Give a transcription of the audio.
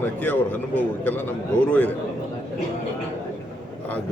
ಅವರ ಅನುಭವಕ್ಕೆಲ್ಲ ನಮ್ಗೆ ಗೌರವ ಇದೆ. ಆ.